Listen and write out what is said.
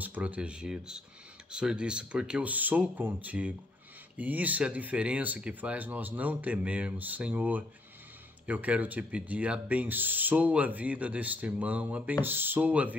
Protegidos. O Senhor disse, porque eu sou contigo. E isso é a diferença que faz nós não temermos. Senhor, eu quero te pedir, abençoa a vida deste irmão, abençoa a vida.